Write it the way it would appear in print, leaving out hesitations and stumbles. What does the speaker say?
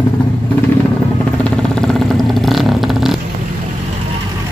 (no speech)